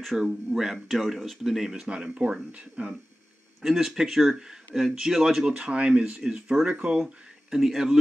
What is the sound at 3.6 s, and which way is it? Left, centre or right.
Speech, centre.